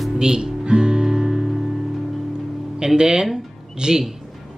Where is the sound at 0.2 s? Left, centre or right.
Centre.